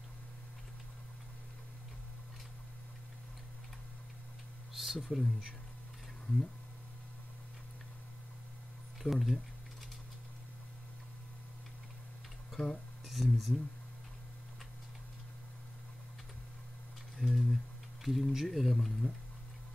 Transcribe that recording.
Sıfırıncı elemanını 4'e K dizimizin birinci elemanını.